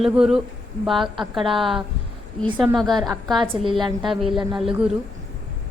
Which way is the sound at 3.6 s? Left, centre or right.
Right.